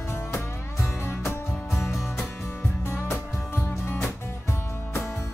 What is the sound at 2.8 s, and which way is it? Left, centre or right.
Music, left.